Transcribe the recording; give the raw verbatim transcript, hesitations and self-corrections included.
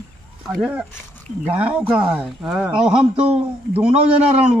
अरे गांव का है। हाँ। और हम तो दोनों जना रणु।